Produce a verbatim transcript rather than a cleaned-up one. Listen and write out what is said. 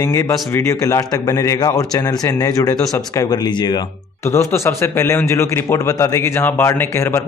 बस वीडियो के लास्ट तक बने रहेगा और चैनल से नए जुड़े तो सब्सक्राइब कर लीजिएगा। तो दोस्तों सबसे पहले उन जिलों की रिपोर्ट बता दें कि जहां बाढ़ ने कहर।